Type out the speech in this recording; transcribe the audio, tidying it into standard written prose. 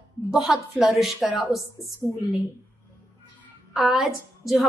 बहुत फ्लरिश करा उस स्कूल ने। आज जो।